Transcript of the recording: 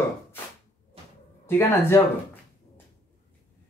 ठीक है ना, जब।